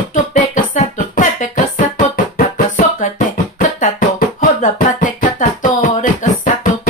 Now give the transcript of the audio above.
To peka sato, tepeka sato, paka soka te, katato, hora pate katato, reka sato.